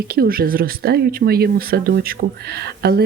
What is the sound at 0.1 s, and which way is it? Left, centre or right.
A woman's voice, right.